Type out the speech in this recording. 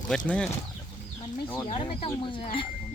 เบิดมื้อ มันไม่เขียวแล้วไม่ต้องมือ.